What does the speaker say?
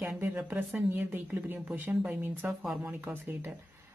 Can be represented near the equilibrium position by means of harmonic oscillator.